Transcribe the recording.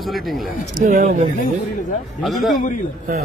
சொல்லிட்டீங்களே. அதுதான். புரியல.